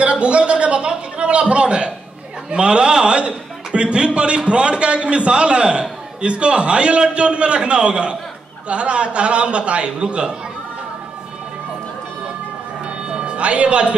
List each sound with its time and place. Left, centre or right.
0.0 s a sound: right
2.5 s a man's voice: right
13.1 s speech: right